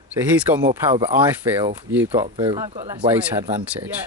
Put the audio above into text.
So he's got more power, but I feel you've got the weight advantage.